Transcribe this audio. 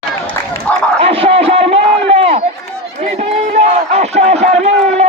Asha Sharmila, Asha Sharmila.